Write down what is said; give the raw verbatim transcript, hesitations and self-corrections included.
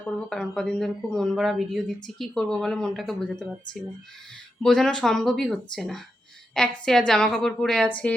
করবো, কারণ কদিন ধরে খুব মন ভরা ভিডিও দিচ্ছি। কী করবো বলো, মনটাকে বোঝাতে পারছি না, বোঝানো সম্ভবই হচ্ছে না। এক চেয়ার জামা কাপড় পরে আছে।